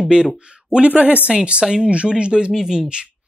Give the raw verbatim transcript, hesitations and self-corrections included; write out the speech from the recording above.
Ribeiro. O livro é recente, saiu em julho de dois mil e vinte.